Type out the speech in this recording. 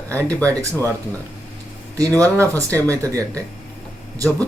యాంటీబయాటిక్స్ని వాడుతున్నారు. దీనివలన ఫస్ట్ ఏమవుతుంది అంటే జబ్బు.